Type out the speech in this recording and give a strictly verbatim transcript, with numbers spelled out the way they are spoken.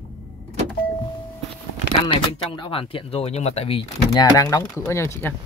Căn này bên trong đã hoàn thiện rồi nhưng mà tại vì chủ nhà đang đóng cửa nha anh chị nhá.